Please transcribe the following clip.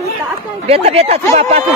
Beta beta chuba pa.